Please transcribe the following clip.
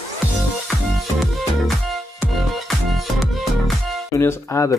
Juniors